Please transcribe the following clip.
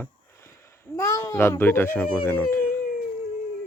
রাত 2টার সময় প্রতিদিন ওঠে।